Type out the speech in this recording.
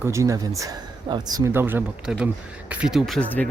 Godzinę, więc nawet w sumie dobrze, bo tutaj bym kwitł przez 2